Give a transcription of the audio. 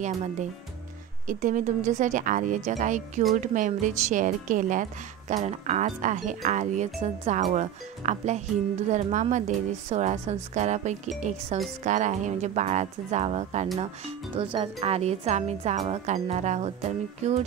यामध्ये इथे मी तुमच्यासाठी आर्यच्या काही cute memories share केल्यात, कारण आज आहे आर्यचं जावळ. आपल्या हिंदू धर्मामध्ये जे 16 संस्कारापैकी एक संस्कार आहे म्हणजे बाळाचं जावळ काढणं, तोच आज आर्यचं आम्ही जावळ काढणार आहोत. तर मी क्यूट.